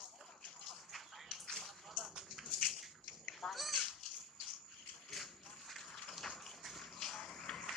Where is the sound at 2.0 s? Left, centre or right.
Right.